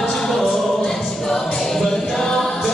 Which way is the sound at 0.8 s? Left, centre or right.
Centre.